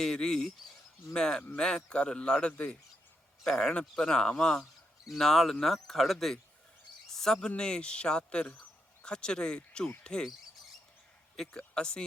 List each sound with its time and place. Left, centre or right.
0.0 s speech: centre
7.1 s a sound: centre
7.5 s speech: centre
11.5 s speech: centre